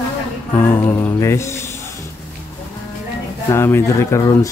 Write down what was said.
Oh, guys. Naa mi diri karon.